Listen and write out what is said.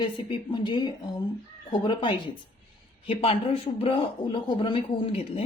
Recipe म्हणजे खोबरं पाहिजेच. हे पांढरं शुभ्र ओलं खोबरं मी खोवून घेतले.